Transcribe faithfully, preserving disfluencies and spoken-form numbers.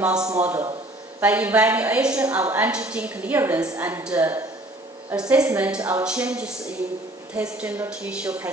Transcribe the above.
Mouse model by evaluation of antigen clearance and uh, assessment of changes in intestinal tissue.